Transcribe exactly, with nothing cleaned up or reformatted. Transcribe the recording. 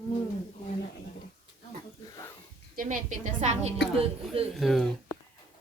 จะแม่นเป็นแต่สร้างเห็นอึ้งอึ้ง เออ